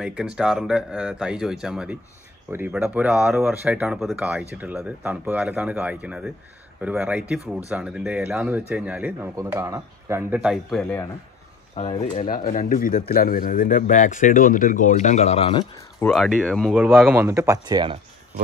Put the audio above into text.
Jamaican സ്റ്റാറിന്റെ തൈ ചോദിച്ചാൽ മതി. ഇവിടെ ഇപ്പോൾ ഒരു 6 വർഷമായിട്ടാണ് ഇപ്പോൾ ഇത് കായ്ച്ചിട്ടുള്ളത്. തണുപ്പ് കാലത്താണ് കായ്ക്കുന്നത്. ഒരു വെറൈറ്റി ഫ്രൂട്ട്സ് ആണ്. ഇതിന്റെ ഇല എന്ന് വെച്ച് കഴിഞ്ഞാൽ നമുക്കൊന്ന് കാണാം. 2 ടൈപ്പ് ഇലയാണ്. അതായത് ഇല 2 വിധത്തിലാണ് വരുന്നത്. ഇതിന്റെ ബാക്ക് സൈഡ് വന്നിട്ട് ഒരു ഗോൾഡൻ കളറാണ്, മുകൾ ഭാഗം വന്നിട്ട് പച്ചയാണ്. അപ്പോൾ